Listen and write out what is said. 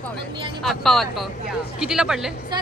आतपाव आतपाव कितीला पडले?